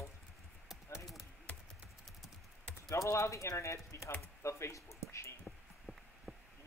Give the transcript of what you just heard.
Unable to use it. So don't allow the internet to become the Facebook machine. You